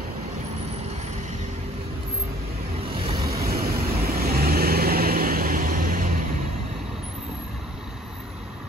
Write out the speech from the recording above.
(no speech)